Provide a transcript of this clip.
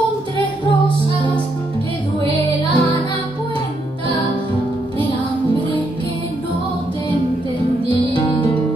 Tres rosas que duelan a cuenta del hambre que no te entendí.